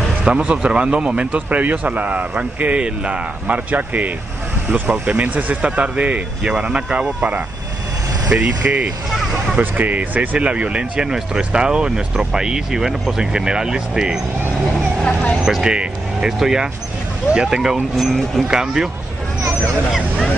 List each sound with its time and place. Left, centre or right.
0.3 s speech: right
4.8 s speech: centre
5.2 s speech: right
5.6 s speech: right
8.3 s speech: centre
9.6 s speech: right; by 14.2 s centre
15.4 s speech: centre
17.9 s speech: centre
18.5 s speech: centre